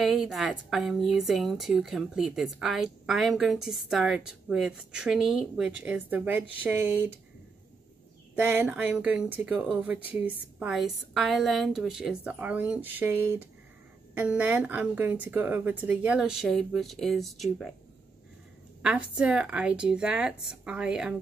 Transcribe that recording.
That I am using to complete this eye. I am going to start with Trini, which is the red shade. Then I am going to go over to Spice Island, which is the orange shade. And then I'm going to go over to the yellow shade, which is Jubei. After I do that, I am